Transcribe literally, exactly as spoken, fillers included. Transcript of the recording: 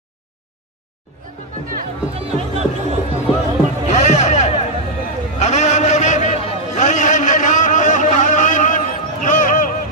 यही है अभी हम लोग, यही है नकाबपोश पहलवान जो।